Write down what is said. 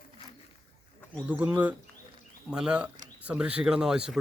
മുതുകുന്ന് മല സംരക്ഷിക്കണമെന്ന്.